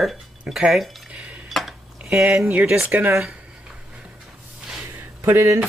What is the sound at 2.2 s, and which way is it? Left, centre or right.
Speech, right.